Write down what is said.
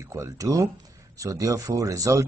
Equal to, so therefore